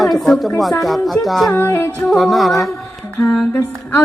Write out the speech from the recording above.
จะขอจังหวะจากอาจารย์ระนาดนะ ห่างกันเอา